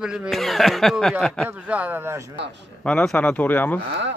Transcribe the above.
Bilmaymiz, u yoqqa biz aralashmaymiz. Mana sanatoriyamiz.